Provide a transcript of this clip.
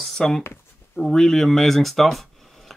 Some really amazing stuff.